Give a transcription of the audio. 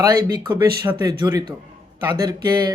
এই বিক্ষোভের সাথে জড়িত তাদেরকে।